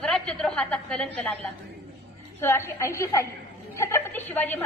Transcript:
स्वराज्यद्रोहाचा कलंक लागला. 1680 साली छत्रपती शिवाजी.